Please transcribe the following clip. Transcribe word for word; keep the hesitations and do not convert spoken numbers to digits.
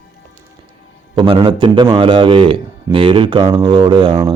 അപ്പോൾ മരണത്തിന്റെ മാലാഖയെ നേരിൽ കാണുന്നതോടെയാണ്.